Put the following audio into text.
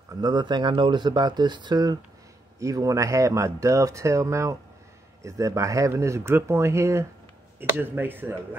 Another thing I noticed about this too, even when I had my dovetail mount, is that by having this grip on here, it just makes it a